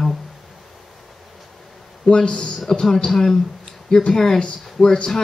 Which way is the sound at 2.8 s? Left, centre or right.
Centre.